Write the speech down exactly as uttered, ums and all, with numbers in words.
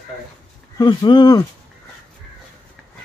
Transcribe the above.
हम्म।